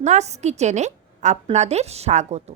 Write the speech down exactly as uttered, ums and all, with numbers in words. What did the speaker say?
নাস কিচেনে আপনাদের স্বাগত।